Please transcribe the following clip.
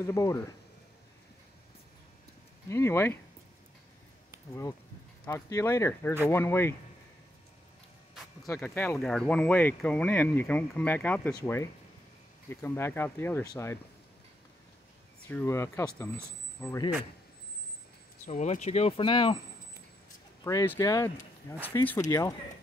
The border. Anyway, we'll talk to you later. There's a one-way, looks like a cattle guard, one way going in. You can't come back out this way. You come back out the other side through customs over here. So we'll let you go for now. Praise God. God's peace with y'all.